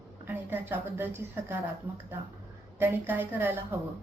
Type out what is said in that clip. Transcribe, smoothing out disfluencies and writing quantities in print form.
आणि त्याच्याबद्दलची सकारात्मकता, त्यांनी काय करायला हवं.